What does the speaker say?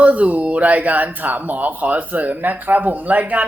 สู่รายการถามหมอขอเสริมนะครับผมรายการ